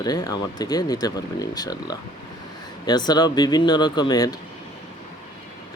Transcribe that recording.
আমার থেকে নিতে পারবেন ইনশাল্লাহ। এছাড়াও বিভিন্ন রকমের।